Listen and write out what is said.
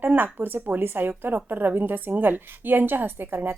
नागपूरचे पोलीस आयुक्त डॉ. रवींद्र सिंगल यांच्या हस्ते करण्यात.